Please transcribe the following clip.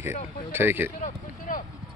Take it.